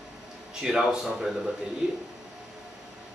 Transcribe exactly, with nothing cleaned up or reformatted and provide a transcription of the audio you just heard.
Tirar o sampler da bateria.